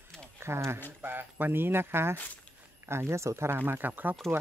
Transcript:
ค่ะ วันนี้นะคะ ยโสธรามากับครอบครัว